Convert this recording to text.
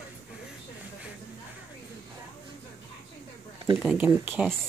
I'm going to give him a kiss.